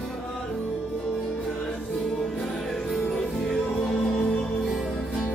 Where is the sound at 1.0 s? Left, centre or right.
Centre.